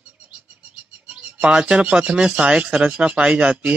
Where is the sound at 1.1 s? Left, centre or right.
Centre.